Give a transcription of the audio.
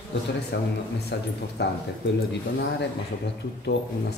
Dottoressa, un messaggio importante, quello di donare, ma soprattutto una